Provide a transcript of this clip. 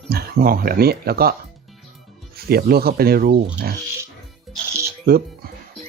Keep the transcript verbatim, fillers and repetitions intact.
งอแบบนี้แล้วก็ เสียบลวดเข้าไปในรูนะ ปึ๊บ